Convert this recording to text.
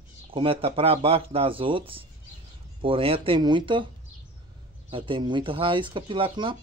Como ela tá para baixo das outras, porém ela tem muita raiz capilar aqui na